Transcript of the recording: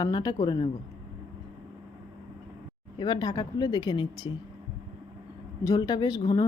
রান্নাটা করে নেব। এবার ঢাকা খুলে দেখে নিচ্ছি, ঝোলটা বেশ ঘন।